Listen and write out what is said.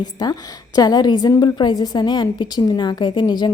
ఇస్తా. చాలా reasonable prices అనే అనిపించింది నాకైతే నిజంగా.